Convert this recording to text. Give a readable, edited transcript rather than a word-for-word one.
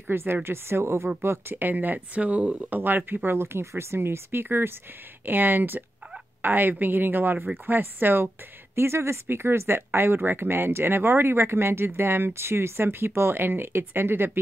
That are just so overbooked and that so a lot of people are looking for some new speakers, and I've been getting a lot of requests. So these are the speakers that I would recommend, and I've already recommended them to some people, and it's ended up